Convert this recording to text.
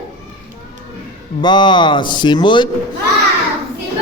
ബാസിമുൻ.